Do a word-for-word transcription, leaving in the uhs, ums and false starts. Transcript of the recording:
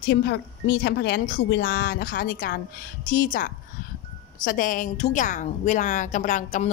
มี Temperance คือเวลานะคะในการที่จะ แสดงทุกอย่างเวลากำลังกำหนด